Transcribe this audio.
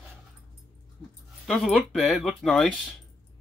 Doesn't look bad. Looks nice.